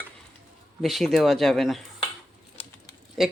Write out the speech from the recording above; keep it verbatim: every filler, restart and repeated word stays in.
বেশি দেওয়া যাবে না।